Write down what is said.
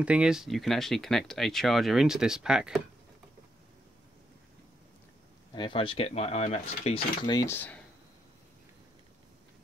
Thing is, you can actually connect a charger into this pack, and if I just get my iMAX B6 leads,